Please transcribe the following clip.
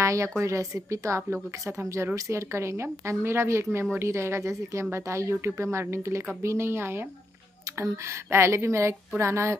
या कोई रेसिपी तो आप लोगों के साथ हम ज़रूर शेयर करेंगे। एंड मेरा भी एक मेमोरी रहेगा, जैसे कि हम बताएं यूट्यूब पे हम अर्निंग के लिए कभी नहीं आए हैं। हम पहले भी मेरा एक पुराना।